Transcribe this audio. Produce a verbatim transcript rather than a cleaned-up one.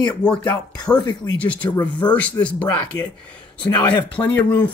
It worked out perfectly just to reverse this bracket. So now I have plenty of room.